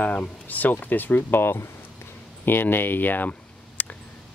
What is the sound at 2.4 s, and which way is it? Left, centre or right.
Speech, left.